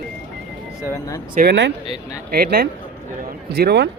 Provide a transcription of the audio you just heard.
79. 79. 89. 89. 01. 01.